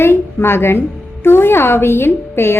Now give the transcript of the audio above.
மகன், தூய ஆவியின் பெயர்.